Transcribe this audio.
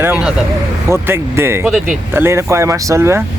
3000 প্রত্যেক দিন। প্রতিদিন। তাহলে এটা কয় মাস চলবে?